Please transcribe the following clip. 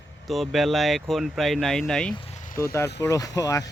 তো বেলা এখন প্রায় নাই নাই, তো তারপরও।